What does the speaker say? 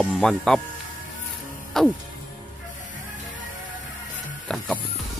Mantap. Au. Cakep.